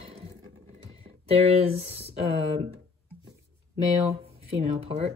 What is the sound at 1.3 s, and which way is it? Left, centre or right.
Speech, right.